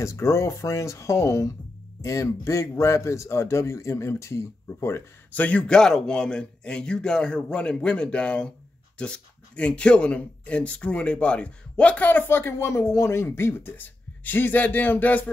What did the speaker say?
His girlfriend's home in Big Rapids, WMMT reported. So you got a woman and you down here running women down and killing them and screwing their bodies. What kind of fucking woman would want to even be with this? She's that damn desperate.